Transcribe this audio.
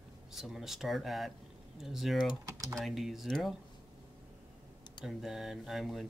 So I'm going to start at 0, 90, 0, and then I'm going